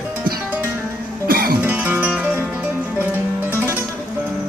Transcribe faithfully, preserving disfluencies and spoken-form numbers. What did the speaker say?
(no speech)